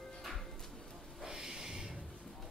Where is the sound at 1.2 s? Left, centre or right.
Centre.